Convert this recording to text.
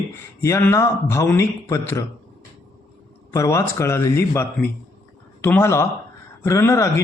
यांना भावनिक पत्र. परवाच कळालेली बातमी. तुम्हाला रणरागिणी.